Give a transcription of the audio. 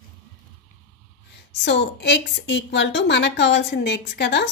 So X equal to మనకు కావాల్సింది X కదా.